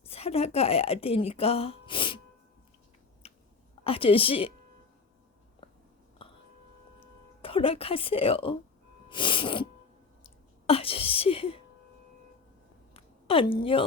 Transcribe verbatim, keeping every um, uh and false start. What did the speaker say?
살아가야 되니까 아저씨 돌아가세요. 아저씨 안녕.